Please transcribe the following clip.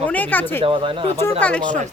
অনেক আছে, প্রচুর কালেকশন।